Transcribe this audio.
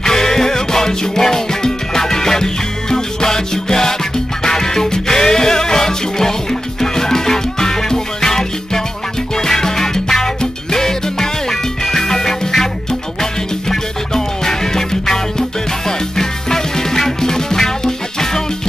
Get what you want, you gotta use what you got to get what you want. Woman, you keep on going late at night. I want you to get it on, you're doing the best fight. I just don't.